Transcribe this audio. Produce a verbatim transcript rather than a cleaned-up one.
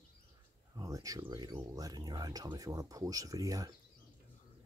I'll let you read all that in your own time if you want to pause the video.